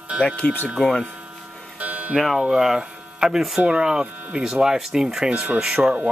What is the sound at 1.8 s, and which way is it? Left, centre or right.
Music, right.